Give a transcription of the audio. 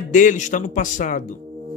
Dele, está no passado.